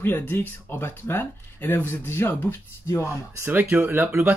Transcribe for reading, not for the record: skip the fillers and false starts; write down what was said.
Pris la DX en Batman, et bien vous êtes déjà un beau petit diorama. C'est vrai que le